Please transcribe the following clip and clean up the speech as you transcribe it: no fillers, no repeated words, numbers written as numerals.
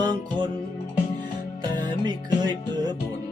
างคน แต่ไม่เคยเผลอบ่น